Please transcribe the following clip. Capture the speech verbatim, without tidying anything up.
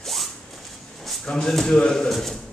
Comes into a, a